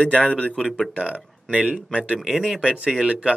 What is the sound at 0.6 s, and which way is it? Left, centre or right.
Speech, centre.